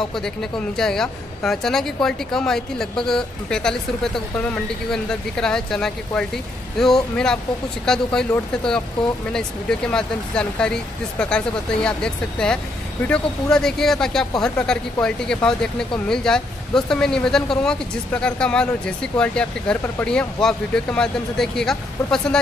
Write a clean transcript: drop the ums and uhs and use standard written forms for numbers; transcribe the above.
आपको देखने को मिल जाएगा। चना की क्वालिटी कम आई थी, लगभग 45 रुपये तक ऊपर में मंडी के अंदर बिक रहा है चना की क्वालिटी। जो मैंने आपको कुछ इक्का दुक्का ही लोड थे तो आपको मैंने इस वीडियो के माध्यम से जानकारी जिस प्रकार से बताई है आप देख सकते हैं। वीडियो को पूरा देखिएगा ताकि आपको हर प्रकार की क्वालिटी के भाव देखने को मिल जाए। दोस्तों मैं निवेदन करूंगा कि जिस प्रकार का माल और जैसी क्वालिटी आपके घर पर पड़ी है वो आप वीडियो के माध्यम से देखिएगा और पसंद आए।